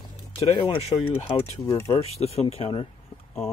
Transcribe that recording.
Today I want to show you how to reverse the film counter on